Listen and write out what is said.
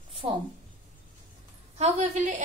Form. How we will